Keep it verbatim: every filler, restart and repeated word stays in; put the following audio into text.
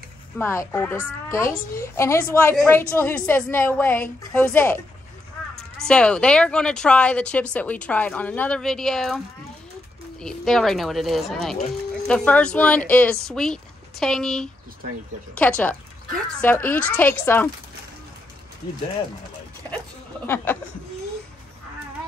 My oldest Gase, and his wife Rachel, who says no way, Jose. So they are gonna try the chips that we tried on another video. They already know what it is, I think. The first one is sweet, tangy Just tangy ketchup. Ketchup. So each takes some. Your dad might like ketchup.